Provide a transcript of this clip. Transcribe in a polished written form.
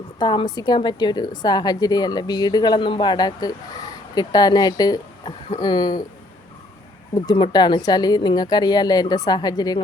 താമസിക്കാൻ പറ്റിയൊരു സാഹചര്യമല്ല. വീടുകളൊന്നും വാടകയ്ക്ക് കിട്ടാനായിട്ട് ബുദ്ധിമുട്ടാണ്. വെച്ചാൽ നിങ്ങൾക്കറിയാമല്ലോ എന്റെ സാഹചര്യങ്ങൾ.